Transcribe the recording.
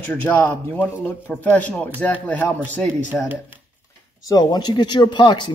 Your job. You want it to look professional, exactly how Mercedes had it. So once you get your epoxy